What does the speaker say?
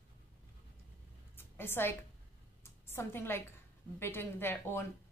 It's like something like biting their own.